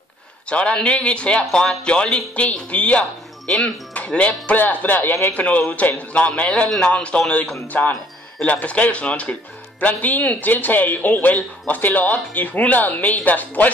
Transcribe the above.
Så er der en ny vits her fra Jolly G4 M. Jeg kan ikke finde ud af at udtale hans navn, men alle navn står nede i kommentarerne. Eller beskrivelsen, undskyld. Blondinen deltager i OL og stiller op i 100 meters.